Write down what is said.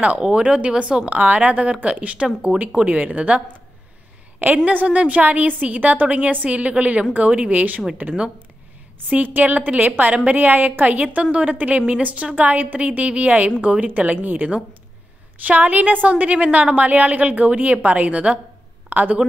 ഓരോ ദിവസവും ആരാധകർക്ക് ഇഷ്ടം കൂടിക്കൂടി വരുന്നത്. എന്റെ സ്വന്തം ജാനി, സീത തുടങ്ങിയ സീരിയലുകളിലും ഗൗരി വേഷമിട്ടിരുന്നു. സീ കേരളത്തിലെ പരമ്പരയായ കയ്യെത്തും ദൂരത്തിലെ മിനിസ്റ്റർ ഗായത്രി ദേവിയായും ഗൗരി തിളങ്ങിയിരുന്നു. ശാലീന സൗന്ദര്യമെന്നാണ് മലയാളികൾ ഗൗരിയെ പറയുന്നത്. അതുകൊണ്ട്